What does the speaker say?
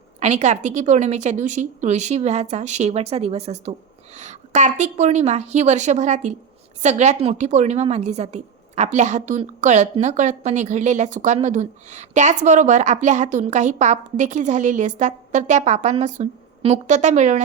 आणि कार्तिकी पौर्णिमेच्या दिवशी तुळशी विवाहाचा शेवटचा दिवस असतो. कार्तिक पौर्णिमा ही वर्षभरातील सगळ्यात मोठी पौर्णिमा मानली जाते. आपल्या हातून कळत न कळतपणे घडलेल्या चुकांमधून, त्याचबरोबर आपल्या हातून काही पाप देखील झालेले असतात, तर त्या पापांपासून मुक्तता मिळवण्यासाठी.